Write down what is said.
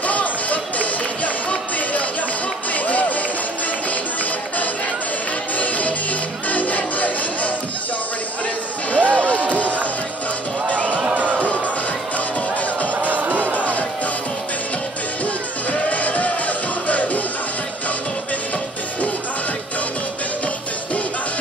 Pump up the jam, pump it up, pump it. Y'all ready for this?